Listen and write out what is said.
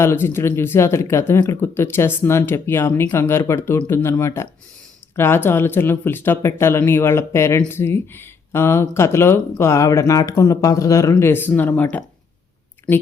ఆలోచించడం చూసి అతడి గతం ఎక్కడ గుర్తొచ్చేస్తుందో అని చెప్పి యామిని కంగారు పడుతూ ఉంటుందన్నమాట. రాజు ఆలోచనలకు ఫుల్ స్టాప్ పెట్టాలని వాళ్ళ పేరెంట్స్ని కథలో ఆవిడ నాటకంలో పాత్రధారులు చేస్తుందన్నమాట. నీ